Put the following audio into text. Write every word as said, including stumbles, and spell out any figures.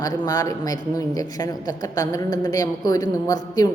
മാറി മാറി മരുന്നും ഇഞ്ചക്ഷനും ഇതൊക്കെ തന്നിട്ടുണ്ടെന്നുണ്ടെങ്കിൽ നമുക്ക് ഒരു നിവൃത്തി.